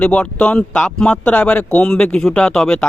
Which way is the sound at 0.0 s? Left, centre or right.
Centre.